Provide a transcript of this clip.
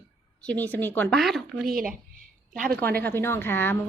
คลิปนี้ส่ำนี้ก่อน ป๊าด 6 นาทีแหละ ลาไปก่อนเด้อค่ะพี่น้องค่ะ